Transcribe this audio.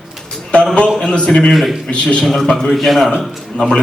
Turbo എന്ന സിനിമയുടെ വിശേഷങ്ങൾ പങ്കുവയ്ക്കാനാണ് നമ്മൾ.